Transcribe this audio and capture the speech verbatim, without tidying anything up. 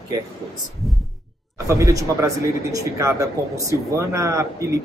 Qualquer coisa. A família de uma brasileira identificada como Silvana.